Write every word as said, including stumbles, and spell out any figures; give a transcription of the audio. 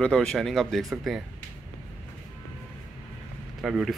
और शाइनिंग आप देख सकते हैं, इतना ब्यूटीफुल।